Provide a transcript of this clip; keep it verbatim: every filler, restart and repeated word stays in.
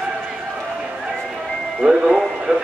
Wederom.